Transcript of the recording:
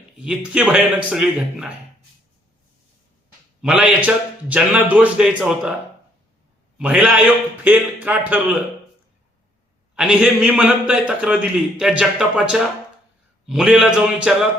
इतकी भयानक सगळी घटना आहे. मला याच्यात ज्यांना दोष द्यायचा होता, महिला आयोग फेल का ठरलं? आणि हे मी म्हणत नाही, तक्रार दिली त्या जगतापाच्या मुलीला जाऊन विचारला.